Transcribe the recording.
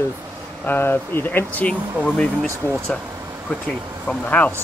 Of either emptying or removing this water quickly from the house.